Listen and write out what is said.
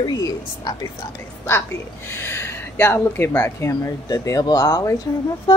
Period. Stop it, stop it, stop it. Y'all look at my camera. The devil always trying to fuck.